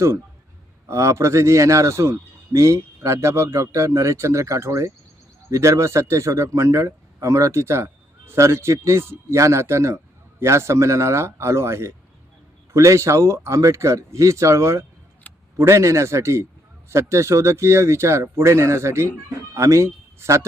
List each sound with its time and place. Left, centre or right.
0.9 s speech: right